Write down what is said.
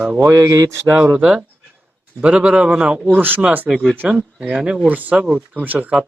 Voyaga yetish davrida bir-biri bilan urushmasligi uchun, ya'ni urushsa bu tumshug'i.